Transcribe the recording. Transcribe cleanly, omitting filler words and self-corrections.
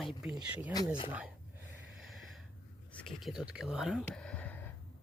Найбільше, я не знаю, скільки тут кілограм.